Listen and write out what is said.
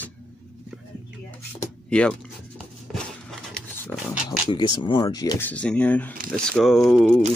Yep. So hopefully we get some more GXs in here. Let's go.